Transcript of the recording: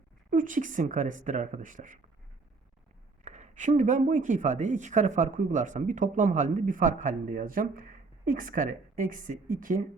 3x'in karesidir arkadaşlar. Şimdi ben bu iki ifadeyi iki kare farkı uygularsam bir toplam halinde bir fark halinde yazacağım. X kare eksi 2.